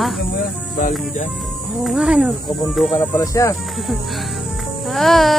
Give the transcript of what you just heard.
Bali mo dyan. Oo nga, no. Kabundukan na pala siya. Ah.